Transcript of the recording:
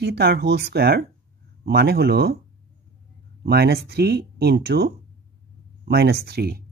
তার whole square মানে হলো -3 ইন্টু -3।